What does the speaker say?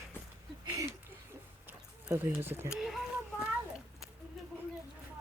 Але його закрив. Його ламали.